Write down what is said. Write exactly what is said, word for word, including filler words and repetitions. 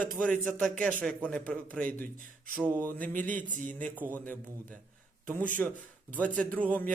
Твориться таке, що як вони при- прийдуть, що ні міліції, нікого не буде. Тому що в двадцять другому.